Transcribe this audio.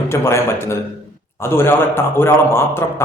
കുറ്റം പറയാൻ പറ്റുന്നത്? അത് ഒരാളെ മാത്രം.